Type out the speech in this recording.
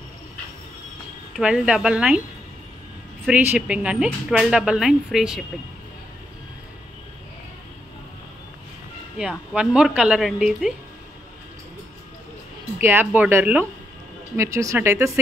1299 free shipping అండి. 1299 free shipping. Yeah, one more colour అండి. ఇది గ్యాప్ బోర్డర్లో మీరు చూసినట్టయితే.